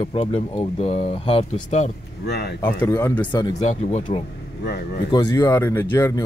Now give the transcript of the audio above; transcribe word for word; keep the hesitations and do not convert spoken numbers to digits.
The problem of the hard to start. Right. right. After we understand exactly what's wrong. Right, right. Because you are in a journey.